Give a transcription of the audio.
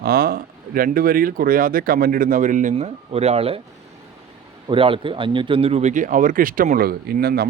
ആ 2 വരിയിൽ കുറയാതെ കമന്റ് ഇടുന്നവരിൽ നിന്ന് ഒരാൾക്ക് 501 രൂപയ്ക്ക് അവർക്ക് ഇഷ്ടമുള്ളത് ഇന്ന.